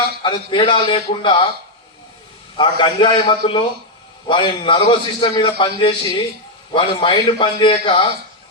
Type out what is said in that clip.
అని తేడా లేకుండా ఆ గంజాయి మత్తులో వారి నర్వస్ సిస్టమ్ మీద పనిచేసి వాని మైండ్ పనిచేయక.